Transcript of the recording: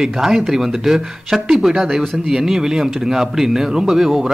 காயத்ரி வந்துட்டு சக்தி போயிட்டா தயவு செஞ்சு என்னையும் வெளியே அனுப்பிச்சிடுங்க அப்படின்னு ரொம்பவே ஓவரா.